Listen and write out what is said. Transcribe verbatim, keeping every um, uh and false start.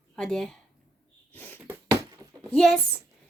Hadi. Yes.